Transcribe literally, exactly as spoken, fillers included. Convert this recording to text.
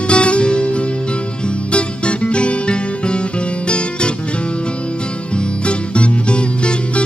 (no speech)